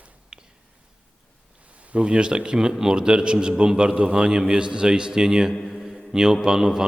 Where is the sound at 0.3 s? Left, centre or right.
Centre.